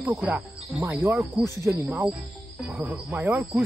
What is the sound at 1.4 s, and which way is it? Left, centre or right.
Speech, right.